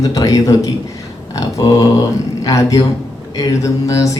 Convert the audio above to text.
Try ചെയ്ത് നോക്കി. അപ്പോൾ ആദ്യം എഴുതുന്ന.